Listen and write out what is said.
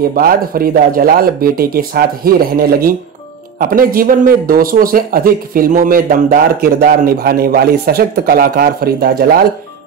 के बाद फरीदा जलाल बेटे के साथ ही रहने लगी। अपने जीवन में 200 से अधिक फिल्मों में दमदार किरदार निभाने वाली सशक्त कलाकार फरीदा जलाल।